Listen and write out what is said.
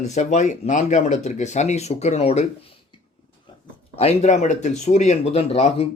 செவ்வாய், 4ஆம் இடத்திற்கு சனி சுக்கிரனோடு, 5ஆம் இடத்தில் சூரியன் புதன் ராகு.